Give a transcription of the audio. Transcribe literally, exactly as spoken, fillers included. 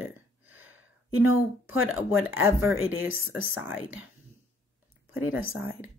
You know, put whatever it is aside. Put it aside.